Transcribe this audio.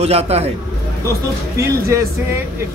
हो जाता है। दोस्तों, तिल जैसे एक